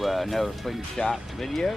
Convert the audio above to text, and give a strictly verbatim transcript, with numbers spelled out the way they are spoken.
Uh, another slingshot video.